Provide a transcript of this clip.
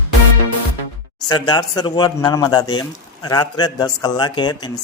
Sardar Sarovar Narmada dam રાત્રે 10 કલાકે તેની.